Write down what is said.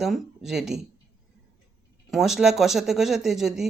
একদম রেডি। মশলা কষাতে কষাতে যদি